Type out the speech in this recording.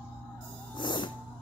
(no speech)